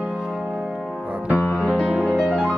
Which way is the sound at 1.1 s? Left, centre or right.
Right.